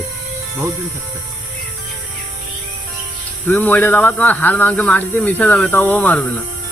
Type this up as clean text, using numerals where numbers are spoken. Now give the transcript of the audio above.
বহুত দিন থাকবে। তুমি মরে যাবা, তোমার হাড় মাংস মাটিতে মিশে যাবে, তাও ও মারবে না।